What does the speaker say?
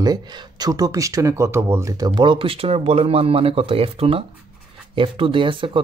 ছোট পিস্টনে কত বল দিতে হবে? বড় পিস্টনের বলের মান মানে কত? F2 না? F2 দেওয়া আছে কত?